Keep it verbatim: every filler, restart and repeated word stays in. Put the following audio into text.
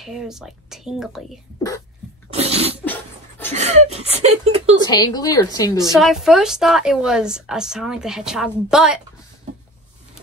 Hair is like tingly. Tingly. Tangly or tingly? So I first thought it was a Sonic the Hedgehog, but.